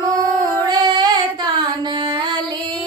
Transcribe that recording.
मुड़े तनली।